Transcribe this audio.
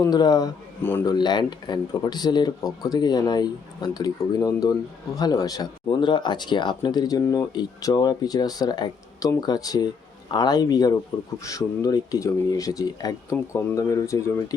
বন্ধুরা, Mondal land and property সেলের পক্ষ থেকে জানাই আন্তরিক অভিনন্দন ও ভালোবাসা। বন্ধুরা, আজকে আপনাদের জন্য এই চওড়া পিচ রাস্তার একদম কাছে 2.5 বিঘার ওপর খুব সুন্দর একটি জমি নিয়ে এসেছি। একদম কম দামে রয়েছে জমিটি।